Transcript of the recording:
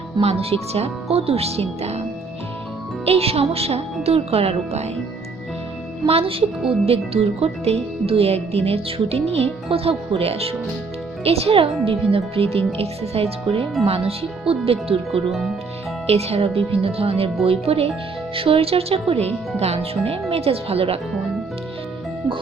মানসিক চাপ ও দুশ্চিন্তা, এই সমস্যা দূর করার উপায়। মানসিক উদ্বেগ দূর করতে 2-1 দিনের ছুটি নিয়ে কোথাও ঘুরে আসুন। এছাড়াও বিভিন্ন ব্রিদিং এক্সারসাইজ করে মানসিক উদ্বেগ দূর করুন। এছাড়াও বিভিন্ন ধরনের বই পড়ে, শরীরচর্চা করে, গান শুনে মেজাজ ভালো রাখুন।